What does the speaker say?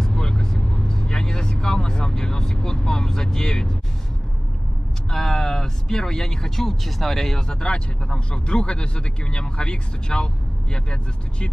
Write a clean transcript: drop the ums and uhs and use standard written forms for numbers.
Сколько секунд? Я не засекал на самом деле, но секунд, по-моему, за 9. С первой я не хочу, честно говоря, ее задрачивать, потому что вдруг это все-таки у меня маховик стучал и опять застучит.